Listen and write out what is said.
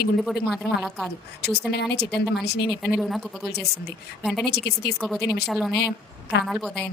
గుండెపోటుకు మాత్రం అలా కాదు. చూస్తుండగానే చెట్టంత మనిషిని నిట్ట నిలువునా కుప్పకూల్చేస్తుంది. వెంటనే చికిత్స తీసుకోకపోతే నిమిషాల్లోనే ప్రాణాలు పోతాయండి.